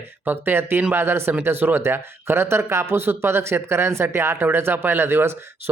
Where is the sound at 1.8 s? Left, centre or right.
Right.